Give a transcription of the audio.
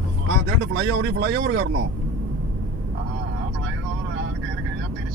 ആ അതേണ്ട് fly over, ഈ fly over കയറണോ?